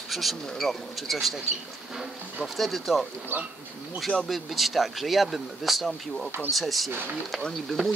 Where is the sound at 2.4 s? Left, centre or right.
Centre.